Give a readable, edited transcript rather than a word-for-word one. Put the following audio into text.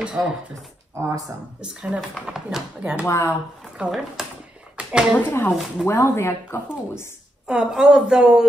Oh, that's awesome. This kind of, you know, again. Wow. Color. And look at how well that goes. All of those.